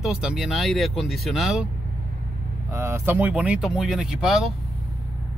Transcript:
También aire acondicionado. Está muy bonito, muy bien equipado.